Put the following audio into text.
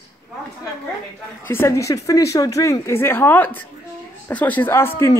She said you should finish your drink. Is it hot? That's what she's asking.